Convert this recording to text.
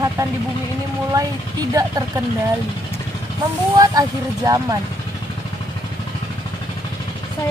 Kejahatan di bumi ini mulai tidak terkendali, membuat akhir zaman. Saya.